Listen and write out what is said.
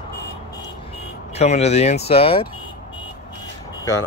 Coming to the inside, got an